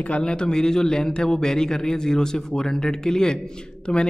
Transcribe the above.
निकालना है तो मेरी जो लेंथ है वो वेरी कर रही है 0 से 400 के लिए, तो मैंने।